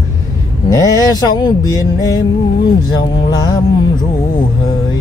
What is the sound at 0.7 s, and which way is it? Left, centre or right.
Speech, centre.